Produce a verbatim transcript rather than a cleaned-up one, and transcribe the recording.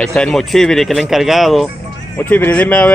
Ahí está el Mochiviri, que es el encargado. Mochiviri, dime a ver.